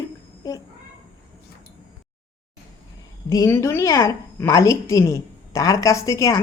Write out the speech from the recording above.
দিন দুনিয়ার মালিক তিনি, তার কাছ থেকে।